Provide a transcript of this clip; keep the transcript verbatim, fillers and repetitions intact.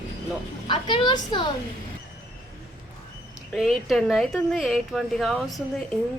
No. అక్కడ కూడా snow ఉంది. ఎయిట్ టెన్ అవుతుంది, ఎయిట్ ట్వంటీ కావస్తుంది.